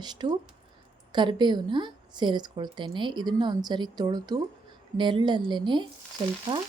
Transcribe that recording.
ಅಷ್ಟು ಕರಿಬೇವನ್ನ ಸೇರಿಸ್ಕೊಳ್ತೇನೆ. ಇದನ್ನು ಒಂದ್ಸರಿ ತೊಳೆದು ನೆರಳಲ್ಲೇ ಸ್ವಲ್ಪ.